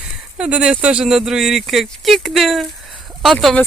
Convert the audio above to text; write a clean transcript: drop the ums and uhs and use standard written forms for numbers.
А Денис теж на другий рік як втікне. А то ми.